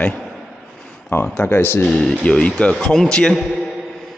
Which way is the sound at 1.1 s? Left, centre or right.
Left.